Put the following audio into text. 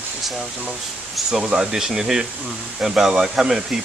It sounds the most. So was auditioning here? Mm-hmm. And about like how many people?